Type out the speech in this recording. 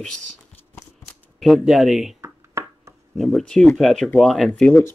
Pimp Daddy. Number 2, Patrick Roy and Felix.